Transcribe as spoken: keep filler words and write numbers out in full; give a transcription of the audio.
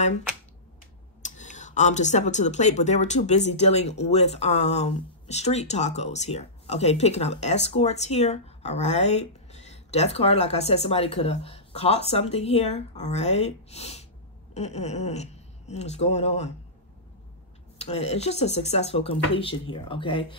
Um, to step up to the plate, but they were too busy dealing with um, street tacos here. Okay, picking up escorts here, all right? Death card, like I said, somebody could have caught something here, all right? Mm-mm-mm. What's going on? It's just a successful completion here, okay?